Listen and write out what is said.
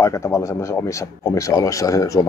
Aika tavalla semmoisissa omissa oloissaan se.